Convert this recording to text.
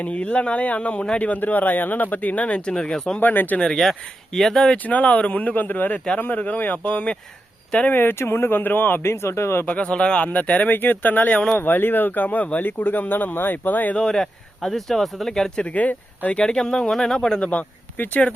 நீ இல்லைனாலே அண்ணன் முன்னாடி வந்துருவாரா. அண்ணனை பற்றி என்ன நினச்சின்னு இருக்கேன், சொம்பா நினச்சின்னு இருக்கேன். எதை வச்சுனாலும் அவர் முன்னுக்கு வந்துருவாரு. திறமை இருக்கிறவன் எப்பவுமே திறமையை வச்சு முன்னுக்கு வந்துருவான் அப்படின்னு சொல்லிட்டு ஒரு பக்கம் சொல்கிறாங்க. அந்த திறமைக்கும் இத்தனை நாள் எவனோ வழி வகுக்காம வழி கொடுக்காம தானே இப்போதான் ஏதோ ஒரு அதிர்ஷ்ட வசத்தில் கிடைச்சிருக்கு. அது கிடைக்காம தான் உங்க அண்ணன் என்ன பண்ணிருப்பான், பிச்சை எடுத்து.